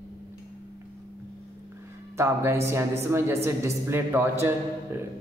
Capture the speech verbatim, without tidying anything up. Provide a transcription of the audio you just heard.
तो आप गाइस यहाँ देख सकते हैं जैसे डिस्प्ले टॉर्च।